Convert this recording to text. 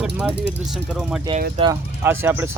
મહાદેવે દર્શન કરવા માટે આવ્યા હતા. આ છે આપણે.